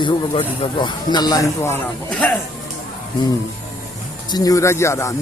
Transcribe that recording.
ဟိုဘက်ကဒီဘက်ကနှစ်လိုင်းသွားတာပေါ့။ကြည်ညိုရကြတာ။